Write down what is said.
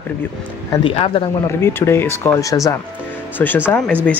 Review, and the app that I'm going to review today is called Shazam. So Shazam is basically